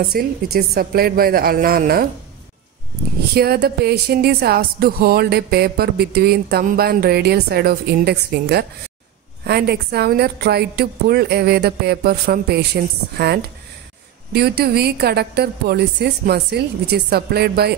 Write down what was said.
Muscle which is supplied by the ulnar nerve. Here the patient is asked to hold a paper between thumb and radial side of index finger, and examiner try to pull away the paper from patient's hand. Due to weak adductor pollicis muscle which is supplied by